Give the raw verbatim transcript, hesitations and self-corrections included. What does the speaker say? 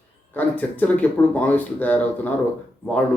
కానీ చర్చలకు ఎప్పుడు మావోయిస్టులు తయారవుతున్నారో వాళ్ళు.